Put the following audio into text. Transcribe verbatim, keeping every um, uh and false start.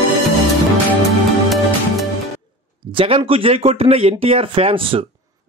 జగన్కు జై కొట్టిన ఎన్టీఆర్ ఫ్యాన్స్.